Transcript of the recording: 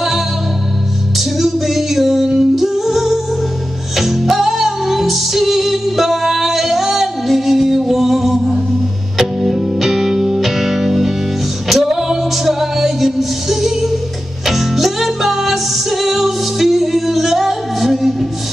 To be undone, unseen by anyone. Don't try and think, let myself feel every.